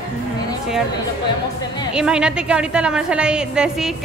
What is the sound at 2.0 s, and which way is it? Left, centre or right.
A woman's voice, centre.